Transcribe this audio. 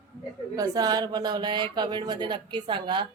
कसा हार बनवलाय कमेंटमध्ये नक्की सांगा.